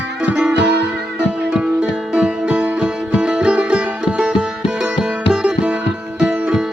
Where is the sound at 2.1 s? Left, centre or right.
Right.